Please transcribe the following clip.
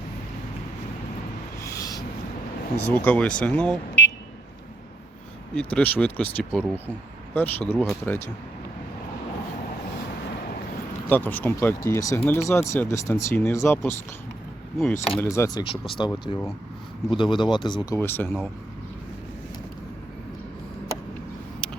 Звуковий сигнал і три швидкості по руху. Перша, друга, третя. Також в комплекті є сигналізація, дистанційний запуск. Ну і сигналізація, якщо поставити його, буде видавати звуковий сигнал.